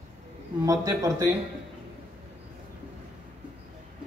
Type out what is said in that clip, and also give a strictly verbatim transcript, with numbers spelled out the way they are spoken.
मध्य परतें।